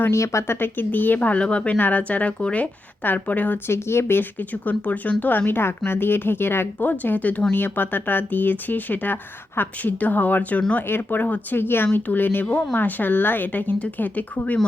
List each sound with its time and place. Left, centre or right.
0.1 s speech: left
3.7 s speech: left